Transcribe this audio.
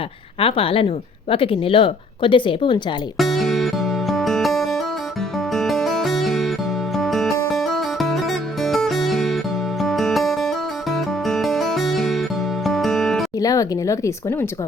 ఆ పాలను ఒక గిన్నెలో కొద్దిసేపు ఉంచాలి. ఇలా ఒక గిన్నెలోకి తీసుకొని ఉంచుకోవాలి.